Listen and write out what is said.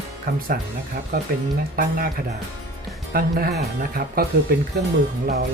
คำสั่งนะครับก็เป็นตั้งหน้ากระดาษ ตั้งหน้านะครับ ก็คือเป็นเครื่องมือของเรา